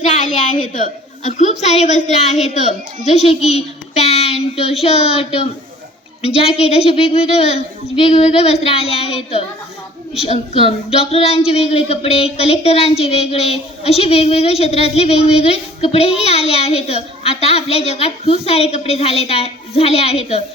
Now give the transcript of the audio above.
आले आहेत. खूप सारे वस्त्र आहेत, जसे की pant, shirt, jacket असे वेगवेगळे वेगवेगळे वस्त्र आले आहेत. डॉक्टरांचे वेगळे कपडे, कलेक्टरांचे वेगळे, असे वेगवेगळे क्षेत्रातले वेगवेगळे कपडेही आले आहेत. आता आपल्या जगात खूप सारे कपडे झाले आहेत.